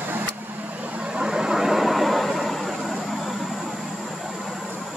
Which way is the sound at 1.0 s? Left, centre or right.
Centre.